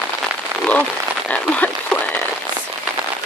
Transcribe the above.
Look at my plants.